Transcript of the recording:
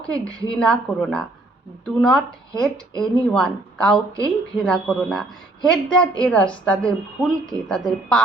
ঘৃণা করো না। Do not hate anyone, কাউকেই ঘৃণা করো না। Hate their errors, তাদের ভুলকে, তাদের।